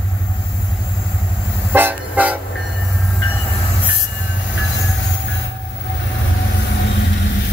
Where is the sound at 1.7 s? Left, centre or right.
Centre.